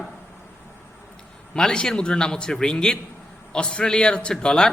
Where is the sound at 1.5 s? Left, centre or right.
Centre.